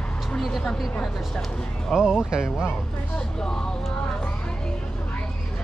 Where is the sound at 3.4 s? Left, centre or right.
Centre.